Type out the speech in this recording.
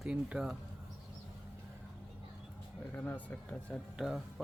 তিনটা, এখানে আছে একটা, চারটা।